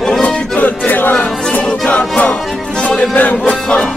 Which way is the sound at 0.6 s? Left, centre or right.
Left.